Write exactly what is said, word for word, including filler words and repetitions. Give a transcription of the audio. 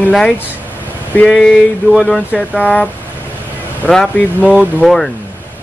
Lights, P I A dual horn setup, rapid mode horn.